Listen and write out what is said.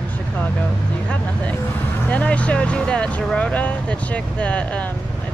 In Chicago, so you have nothing. Then I showed you that Gerota, the chick that I